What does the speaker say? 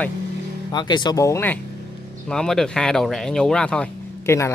Đó, cây số 4 này nó mới được hai đầu rễ nhú ra thôi. Cây này.